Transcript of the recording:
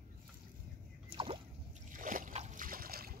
(no speech)